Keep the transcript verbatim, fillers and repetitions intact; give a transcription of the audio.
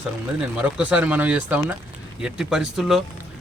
అవసరం ఉన్నది. నేను మరొక్కసారి మనం చేస్తా ఉన్నా, ఎట్టి పరిస్థితుల్లో.